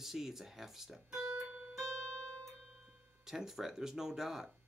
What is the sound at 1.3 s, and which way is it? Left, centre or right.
Music, centre.